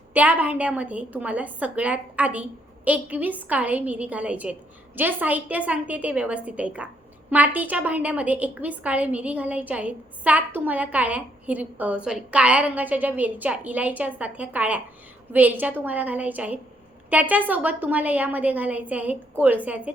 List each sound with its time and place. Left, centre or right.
0.1 s a woman's voice: centre